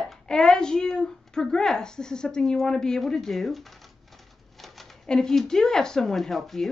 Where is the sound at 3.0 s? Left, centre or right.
Centre.